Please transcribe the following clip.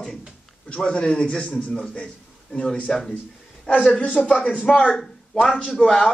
Which wasn't in existence in those days, in the early 70s. And I said, if you're so fucking smart, why don't you go out?